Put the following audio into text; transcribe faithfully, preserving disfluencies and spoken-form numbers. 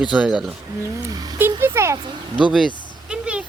Piece হয়ে গেল। তিন পিস হয়ে আছে। দু পিস। তিন পিস।